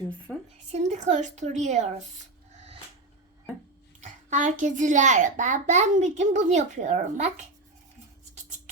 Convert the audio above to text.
Diyorsun. Şimdi karıştırıyoruz. Herkese merhaba. Ben bugün bunu yapıyorum bak.